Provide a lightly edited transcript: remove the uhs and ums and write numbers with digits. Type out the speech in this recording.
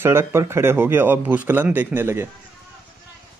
सड़क पर खड़े हो गए और भूस्खलन देखने लगे।